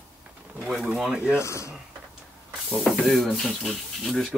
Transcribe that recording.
The way we want it yet. What we'll do, and since we're just